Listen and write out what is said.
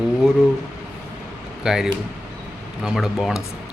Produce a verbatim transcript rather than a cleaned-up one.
ഓരോ കാര്യവും നമ്മുടെ ബോണസ്.